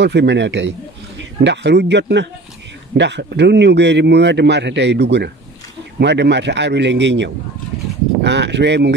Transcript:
Fi mu ne tey ndax ruuj jot na, ndax su ñu ngee mois de mars tey dugg na, mois de mars, avril ngay ñëw, ah su mu.